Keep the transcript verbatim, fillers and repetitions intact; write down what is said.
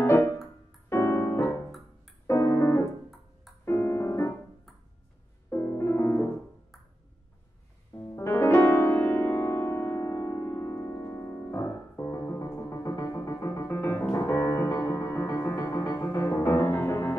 (no speech)